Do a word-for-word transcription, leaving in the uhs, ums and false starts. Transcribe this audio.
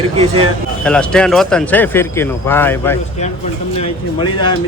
ફિરકી છે. પેલા સ્ટેન્ડ હોતન છે ફિરકીનું, ભાઈ ભાઈ. સ્ટેન્ડ પણ તમને અહીંથી મળી જાય.